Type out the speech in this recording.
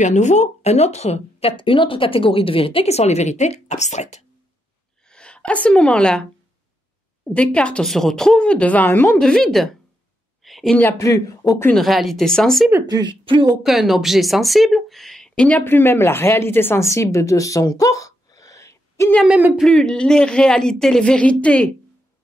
À nouveau une autre catégorie de vérités qui sont les vérités abstraites. À ce moment-là, Descartes se retrouve devant un monde vide. Il n'y a plus aucune réalité sensible, plus aucun objet sensible, il n'y a plus même la réalité sensible de son corps, il n'y a même plus les réalités, les vérités.